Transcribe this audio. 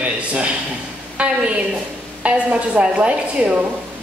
I mean, as much as I'd like to.